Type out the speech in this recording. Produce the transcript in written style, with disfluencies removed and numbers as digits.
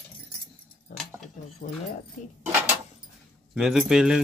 हमको तो बोले आती। मैं तो पहले।